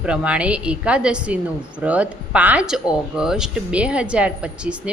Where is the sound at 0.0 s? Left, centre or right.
Centre.